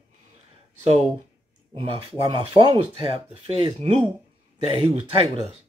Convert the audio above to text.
So while my phone was tapped, the feds knew that he was tight with us.